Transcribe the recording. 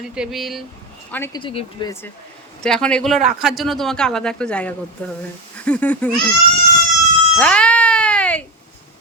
Table, অনেক কিছু gift পেয়েছে। তো এখন এগুলো রাখার জন্য তোমাকে আলাদা একটা জায়গা করতে হবে। এই!